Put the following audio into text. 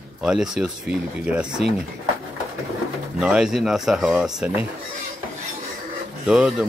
Olha seus filhos, que gracinha. Nós e nossa roça, né? Todo